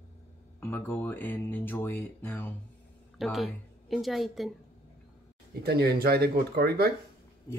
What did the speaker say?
I'm gonna go and enjoy it now. Bye. Okay. Enjoy, Ethan. Ethan, you enjoy the goat curry, boy?